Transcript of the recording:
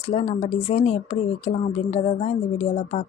நம்ம டிசைன் எப்படி வைக்கலாம் அப்படின்றத தான் இந்த வீடியோவில் பார்க்க.